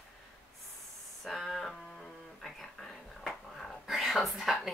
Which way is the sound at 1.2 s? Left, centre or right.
Centre.